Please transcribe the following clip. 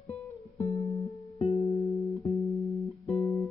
(no speech)